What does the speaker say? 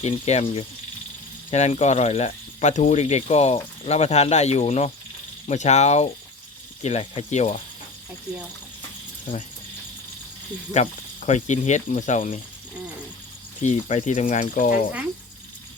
กินแก้มอยู่ แค่นั้นก็อร่อยแล้วปลาทูเด็กๆก็รับประทานได้อยู่เนาะเมื่อเช้ากินอะไรไข่เจียวเหรอ ไข่เจียว ใช่ไหมกับคอยกินเฮ็ดเมื่อเช้านี้ อ่า ที่ไปที่ทำงานก็ อ่าฮะ